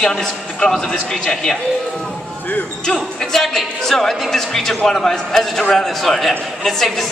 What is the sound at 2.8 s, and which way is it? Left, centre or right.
A man's voice, centre.